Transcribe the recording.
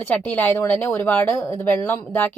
ചട്ടിയിലായതുകൊണ്ട് തന്നെ ഒരുപാട് ഇത് വെള്ളം ഇതാക്കി.